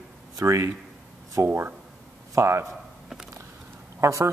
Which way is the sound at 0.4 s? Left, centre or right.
Right.